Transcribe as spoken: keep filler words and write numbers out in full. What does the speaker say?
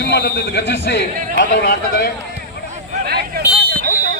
ಸಿಂಹದಂತೆ ಗರ್ಜಿಸಿ ಆಟವನ್ನು ಆಡ್ತಿದ್ದಾರೆ.